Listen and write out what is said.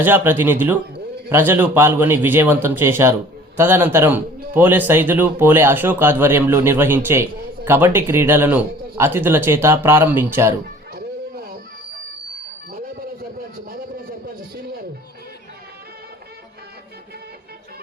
ప్రజాప్రతినిధులు, ప్రజలు పాల్గొని విజయవంతం చేశారు. తదనంతరం పోలే సైదులు, పోలే అశోక్ ఆధ్వర్యంలో నిర్వహించే కబడ్డీ క్రీడలను అతిథుల చేత ప్రారంభించారు. అదేవిధంగా మల్లాపురం సర్పంచ్ శ్రీను గారు.